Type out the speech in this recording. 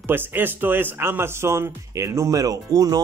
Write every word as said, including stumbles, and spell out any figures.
Pues esto es Amazon, el número uno.